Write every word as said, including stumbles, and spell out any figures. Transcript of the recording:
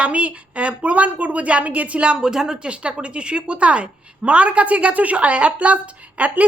আমি প্রমাণ করব যে আমি গেছিলাম, বোঝানোর চেষ্টা করেছি, সে কোথায়? মার কাছে গেছো, at last at least.